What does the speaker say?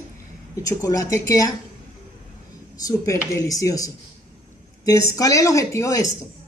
El chocolate queda súper delicioso. Entonces, ¿cuál es el objetivo de esto?